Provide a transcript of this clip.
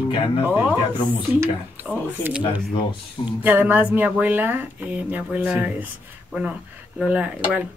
Mexicanas del teatro musical. Oh, sí. Las dos. Y además mi abuela es, bueno, Lola igual.